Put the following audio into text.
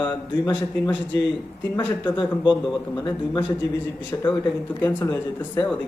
2 মাসের 3 মাসের যে 3 মাসেরটা তো এখন বন্ধ বর্তমানে, 2 মাসের যে ভিজিট বিষয়টা ওইটা কিন্তু ক্যান্সেল হয়ে যেতেছে।